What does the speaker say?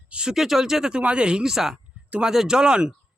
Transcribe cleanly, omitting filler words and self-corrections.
সুখে চলছে, তো তোমাদের হিংসা, তোমাদের জ্বলন।